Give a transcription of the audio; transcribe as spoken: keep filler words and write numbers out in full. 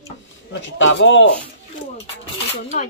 Nó chỉ ta vô.